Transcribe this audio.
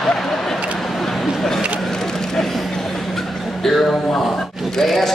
Dear old mama. They asked